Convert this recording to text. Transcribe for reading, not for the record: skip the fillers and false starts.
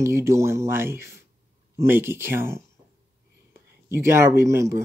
You do in life, make it count. You got to remember,